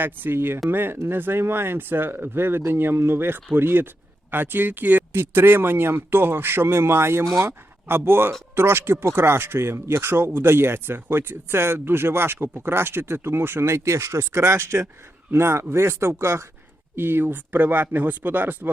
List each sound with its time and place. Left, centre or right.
0.0 s speech: right
7.4 s speech: right
16.9 s speech: right